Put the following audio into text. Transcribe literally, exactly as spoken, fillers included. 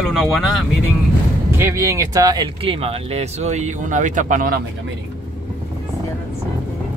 Lunahuaná, miren qué bien está el clima. Les doy una vista panorámica, miren.